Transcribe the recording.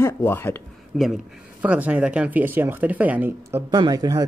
واحد. جميل. فقط عشان إذا كان في أشياء مختلفة، يعني ربما يكون هذا.